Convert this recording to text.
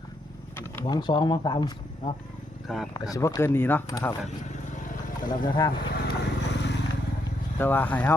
หวังสองหวังสามเนาะ ครับ แต่สิว่าเกินนี้เนาะนะครับ ครับ สำหรับแนวทาง แต่ว่าให้เฮา